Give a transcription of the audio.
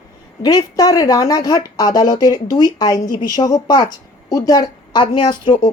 গ্রেফতার রানাঘাট আদালতের দুই আইনজীবী সহ 5, উদ্ধার আগ্নেয়াস্ত্র ও।